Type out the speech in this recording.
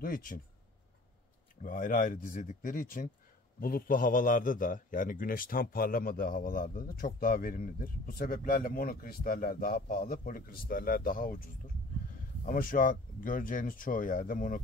Için ve ayrı ayrı dizildikleri için bulutlu havalarda da, yani güneş tam parlamadığı havalarda da çok daha verimlidir. Bu sebeplerle monokristaller daha pahalı, polikristaller daha ucuzdur. Ama şu an göreceğiniz çoğu yerde mono.